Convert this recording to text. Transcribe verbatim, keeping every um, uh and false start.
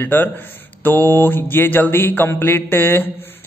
तो ये जल्दी ही कंप्लीट।